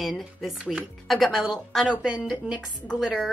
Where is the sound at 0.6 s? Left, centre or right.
Centre.